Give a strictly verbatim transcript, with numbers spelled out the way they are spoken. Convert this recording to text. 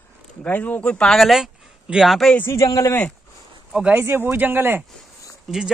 Guys वो कोई पागल है जो यहाँ पे इसी जंगल में, और गाइस ये वही जंगल है जिस।